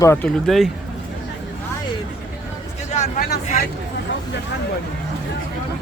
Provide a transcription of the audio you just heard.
Багато людей. Es geht ja an Weihnachtszeit, verkaufen wir Tannenbäume.